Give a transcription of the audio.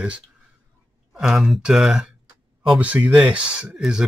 And obviously this is a